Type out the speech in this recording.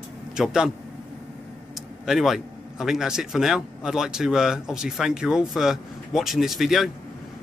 Job done. Anyway, I think that's it for now. I'd like to obviously thank you all for watching this video.